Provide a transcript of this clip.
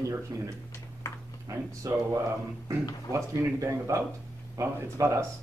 Your community, right? So what's CommunityBang about? Well, it's about us.